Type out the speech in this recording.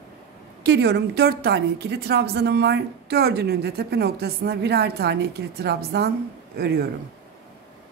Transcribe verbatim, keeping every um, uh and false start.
Geliyorum, dört tane ikili trabzanım var. Dördünün de tepe noktasına birer tane ikili trabzan örüyorum.